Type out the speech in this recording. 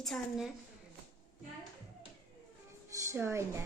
Bir tane şöyle.